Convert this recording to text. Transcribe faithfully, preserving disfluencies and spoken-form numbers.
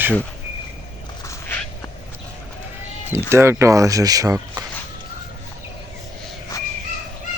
এটাও একটা মানুষের শখ।